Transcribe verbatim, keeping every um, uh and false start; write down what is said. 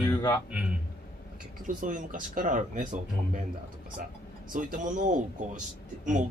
由が。うん。結局そういう昔からあるね、そうトーンベンダーとかさ、そういったものをこう知って、もう。